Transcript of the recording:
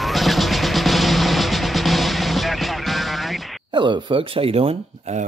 Hello folks, how you doing?